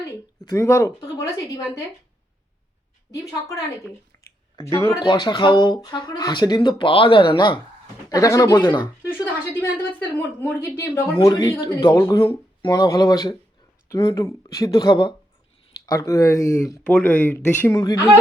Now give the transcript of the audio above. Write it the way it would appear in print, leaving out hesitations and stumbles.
তুমি পারো? তোকে বলেছি ডিম আনতে? ডিম শখ করে আনে কে? ডিমের কষা খাবো। শখ করে। হাঁসের ডিম তো পাওয়া যায় না, না এটা কেন বোঝে না? তুই শুধু হাঁসের ডিম আনতে পারছিস, তাহলে মুরগির ডিম ডবল মুরগি ডবল কুসুম মনা ভালোবাসে, তুমি একটু সিদ্ধ খাবা। আর এই দেশি মুরগির ডিম।